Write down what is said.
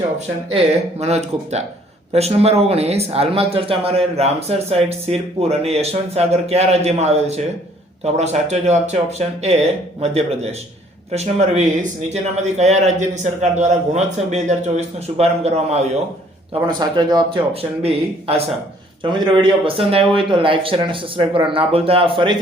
Option A, Manoj Gupta. પ્રશ્ન number 19, હાલમાં ચર્ચામાં રહેલ રામસર સાઇટ સિરપુર અને યશવંત સાગર કયા રાજ્યમાં આવેલ છે? તો આપણો સાચો જવાબ છે ઓપ્શન એ, મધ્યપ્રદેશ. પ્રશ્ન નંબર 20, નીચેનામાંથી કયા રાજ્યની સરકાર દ્વારા ગુણોત્સવ 2024નો શુભારંભ કરવામાં આવ્યો? તો આપણો સાચો જવાબ છે ઓપ્શન બી, આસામ. જો મિત્રો, વિડીયો પસંદ આવ્યો હોય તો લાઇક, શેર અને સબસ્ક્રાઇબ કરવા ના ભૂલતા. ફરીથી.